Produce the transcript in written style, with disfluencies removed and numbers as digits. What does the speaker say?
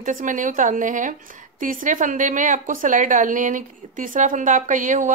समय नहीं उतारने हैं। तीसरे फंदे में आपको सिलाई डालनी है, यानी तीसरा फंदा आपका ये हुआ।